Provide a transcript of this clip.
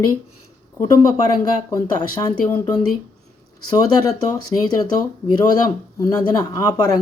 కుటుంబ పరంగా కొంత అశాంతి ఉంటుంది. సోదరులతో, స్నేహితులతో విరోధం ఉన్నందున ఆ పరంగా.